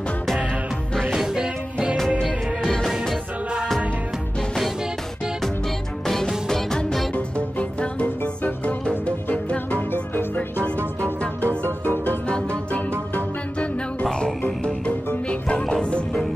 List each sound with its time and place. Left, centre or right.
1.1 s music: centre
1.4 s music: centre
2.6 s music: centre
6.0 s music: centre
7.2 s music: left
8.2 s music: left
10.8 s music: right
11.9 s music: left
12.3 s music: left
15.2 s music: centre